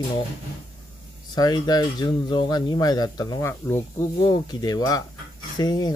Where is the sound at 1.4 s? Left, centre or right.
Centre.